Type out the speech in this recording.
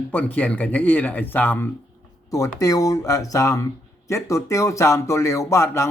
เปิ้นเขียนกั๋นอย่างอี้นะ ไอ้สามตั๋วเตียว เจ็ดตั๋วเตียว สามตั๋วเหลียว บาทหลัง